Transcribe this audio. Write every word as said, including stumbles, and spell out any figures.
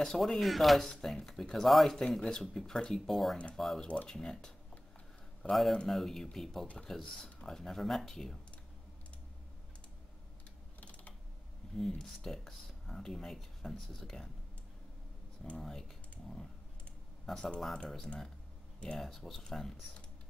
So what do you guys think? Because I think this would be pretty boring if I was watching it. But I don't know you people because I've never met you. Hmm, sticks. How do you make fences again? Something like... That's a ladder, isn't it? Yeah, so what's a fence?